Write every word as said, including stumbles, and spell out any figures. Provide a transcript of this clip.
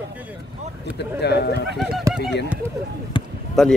Chủ tịch uh, Thụy Điển. Tên gì?